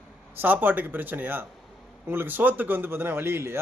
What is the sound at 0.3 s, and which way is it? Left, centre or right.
Speech, right.